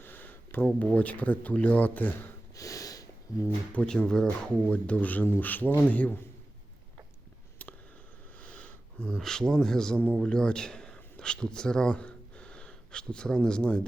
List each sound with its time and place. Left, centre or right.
0.0 s a sound: left
0.6 s speech: left
2.6 s snort: left
3.8 s speech: centre; by 6.1 s left
8.4 s speech: left